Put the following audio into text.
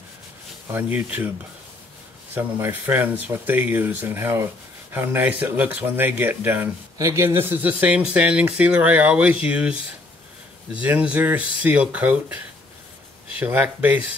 On YouTube, some of my friends, what they use and how nice it looks when they get done. And again, this is the same sanding sealer I always use, Zinsser Seal Coat, shellac-based.